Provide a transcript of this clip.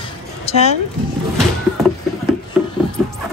10.